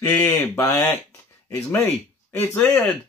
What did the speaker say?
Hey, back. It's me. It's Ian.